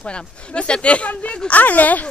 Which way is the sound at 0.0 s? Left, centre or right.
Left.